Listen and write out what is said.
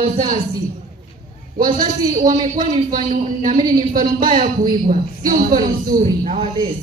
Wazazi wamekuwa ni mfano, naamini ni mfano mbaya wa kuigwa, sio mfano mzuri. Na walezi.